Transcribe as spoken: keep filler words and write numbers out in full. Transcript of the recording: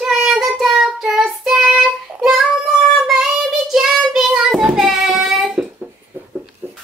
And the doctor said, no more baby jumping on the bed.